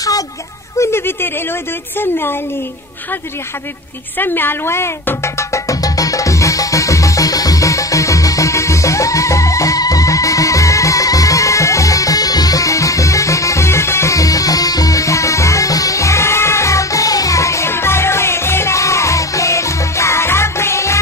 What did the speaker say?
حاجة والنبي ترقي الواد وتسمي عليه. حاضر يا حبيبتي، سمي على الواد.